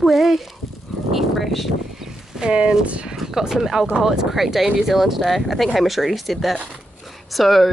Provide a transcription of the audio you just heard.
Way, eat fresh, and got some alcohol. It's Crate Day in New Zealand today. I think Hamish already said that. So.